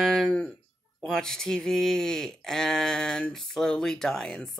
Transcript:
watch TV and slowly die inside.